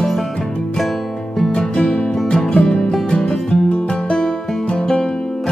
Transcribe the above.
(no speech)